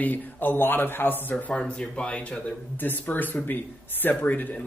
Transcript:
Be a lot of houses or farms nearby each other. Dispersed would be separated and